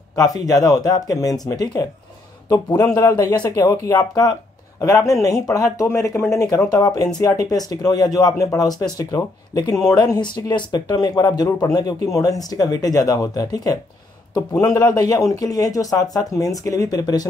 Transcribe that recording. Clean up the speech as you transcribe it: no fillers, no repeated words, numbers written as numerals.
काफ़ी ज़्यादा होता है आपके मेंस में, ठीक है। तो पूनम दलाल दहिया से क्या हुआ कि आपका अगर आपने नहीं पढ़ा तो मैं रिकमेंड नहीं कर रहा हूँ, तब आप एनसीईआरटी पे स्टिक रहो या जो आपने पढ़ा उस पर स्टिक रहो, लेकिन मॉडर्न हिस्ट्री के लिए स्पेक्ट्रम एक बार आप जरूर पढ़ना, क्योंकि मॉडर्न हिस्ट्री का वेटेज ज़्यादा होता है, ठीक है। तो पूनम दलाल दहिया उनके लिए है जो साथ साथ मेंस के लिए भी प्रिपरेशन।